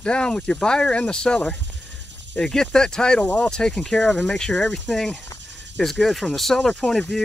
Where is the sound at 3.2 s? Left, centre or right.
Left.